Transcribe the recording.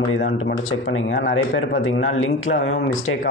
முடியுதான்ட்டு மட்டும் செக் பண்ணிங்க. நிறைய பேர் பார்த்தீங்கன்னா லிங்க்லையும் மிஸ்டேக்காக.